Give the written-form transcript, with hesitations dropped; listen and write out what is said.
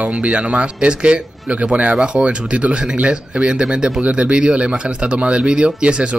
Un villano más, es que lo que pone abajo en subtítulos en inglés, evidentemente porque es del vídeo, la imagen está tomada del vídeo, y es eso,